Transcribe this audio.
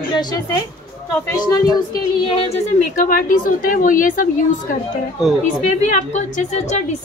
Brushes है, professional use के लिए है, जैसे मेकअप आर्टिस्ट होते हैं वो ये सब यूज करते हैं। इस पे भी आपको अच्छे से अच्छा।